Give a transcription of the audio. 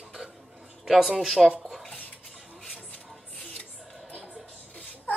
Ja sam u šoku.